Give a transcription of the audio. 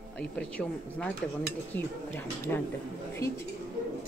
І причому, знаєте, вони такі, прям, гляньте, фіть.